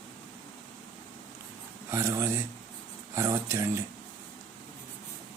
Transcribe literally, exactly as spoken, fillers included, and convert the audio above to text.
அறுபது அறுபத்தி ரெண்டு.